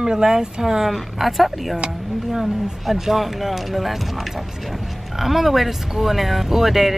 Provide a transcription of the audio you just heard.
The last time I talked to y'all, I'm gonna be honest. I don't know the last time I talked to y'all. I'm on the way to school now. School day.